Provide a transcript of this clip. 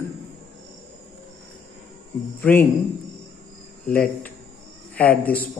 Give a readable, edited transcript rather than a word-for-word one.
Bring let at this point.